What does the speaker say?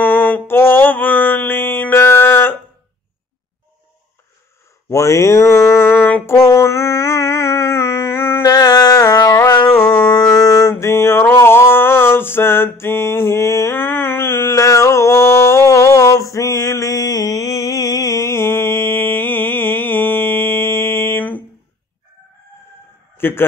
قبلنا وإن كنا عن دراستهم لغافلين۔ کہ۔